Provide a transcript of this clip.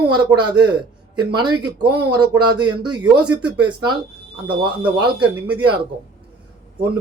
வரக்கூடாது, என் மனைவிக்கு கோபம் வரக்கூடாது என்று யோசித்து பேசினால் அந்த வாழ்க்கை நிம்மதியாக இருக்கும். ஒன்று.